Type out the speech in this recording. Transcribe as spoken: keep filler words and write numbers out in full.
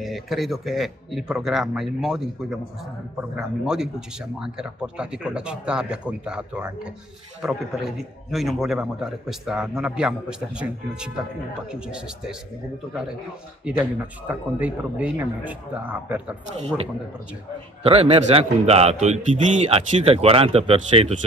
Credo che il programma, il modo in cui abbiamo costruito il programma, il modo in cui ci siamo anche rapportati con la città abbia contato anche, proprio per noi non volevamo dare questa, non abbiamo questa visione di una città cupa, chiusa in se stessa, abbiamo voluto dare l'idea di una città con dei problemi, una città aperta al futuro, con dei progetti. Però emerge anche un dato, il P D ha circa il quaranta per cento, cioè